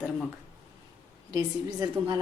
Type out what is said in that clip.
तर मग रेसिपी जर तुम्हाला